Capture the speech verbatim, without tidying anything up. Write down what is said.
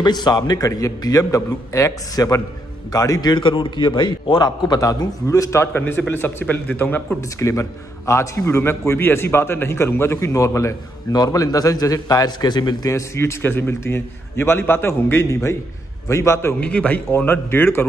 भाई सामने खड़ी है B M W X seven, गाड़ी डेढ़ करोड़ की है भाई। और आपको बता दूं, वीडियो स्टार्ट करने से पहले सबसे पहले देता हूं मैं आपको डिस्क्लेमर। आज की वीडियो में कोई भी ऐसी बातें नहीं करूंगा जो कि नॉर्मल है। Normal in the sense जैसे टायर्स कैसे मिलते हैं, सीट्स कैसे मिलती हैं, ये वाली बातें होंगे ही नहीं भाई। वही बातें होंगी कि भाई ऑनर डेढ़ करोड़।